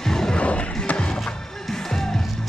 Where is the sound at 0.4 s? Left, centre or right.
Left.